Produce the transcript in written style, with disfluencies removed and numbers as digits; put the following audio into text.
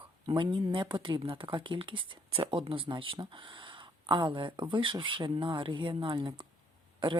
Мені не потрібна така кількість, це однозначно. Але вийшовши на регіональну